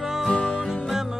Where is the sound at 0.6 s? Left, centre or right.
Centre.